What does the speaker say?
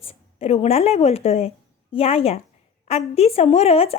रुग्णालय बोलतो आहे. या या, अगदी समोरच.